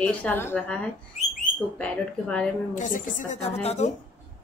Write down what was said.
1.5 साल रहा है, तो पैरोट के बारे में मुझे सब पता है। जी।